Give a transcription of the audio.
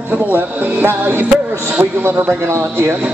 To the left, and now you Ferris wheeling and bring it on in.